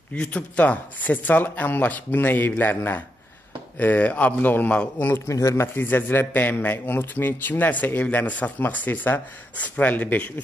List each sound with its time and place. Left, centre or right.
0.1 s a man's voice: centre
5.0 s a man's voice: left
5.3 s speech: left
5.8 s a man's voice: left